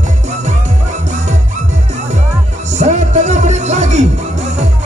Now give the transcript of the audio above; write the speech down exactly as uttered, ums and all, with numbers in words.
Setengah menit lagi.